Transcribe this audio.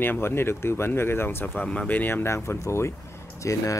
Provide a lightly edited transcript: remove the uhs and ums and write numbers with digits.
Em Huấn để được tư vấn về cái dòng sản phẩm mà bên em đang phân phối trên.